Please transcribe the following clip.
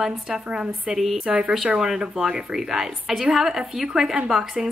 Fun stuff around the city, so I for sure wanted to vlog it for you guys. I do have a few quick unboxings.